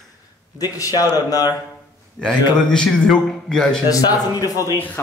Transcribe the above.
Dikke shout-out naar... Ja, je ziet het heel... Ja, je ziet Er staat in ieder geval erin gegaan.